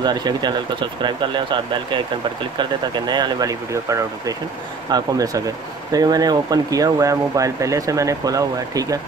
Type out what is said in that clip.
गुजारिश है कि चैनल को सब्सक्राइब कर लें और साथ बेल के आइकन पर क्लिक कर दें ताकि नए आने वाली वीडियो पर नोटिफिकेशन आपको मिल सके। तो ये मैंने ओपन किया हुआ है, मोबाइल पहले से मैंने खोला हुआ है, ठीक है।